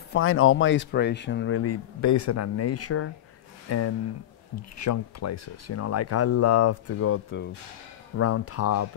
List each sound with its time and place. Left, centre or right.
0.1 s speech: left